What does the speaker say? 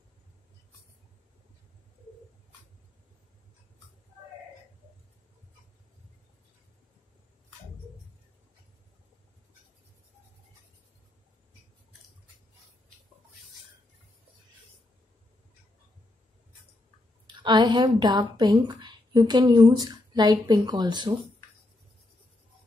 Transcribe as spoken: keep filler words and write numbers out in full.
I have dark pink, you can use light pink also.